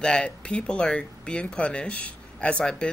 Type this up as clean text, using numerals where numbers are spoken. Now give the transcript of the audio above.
That people are being punished, as I've been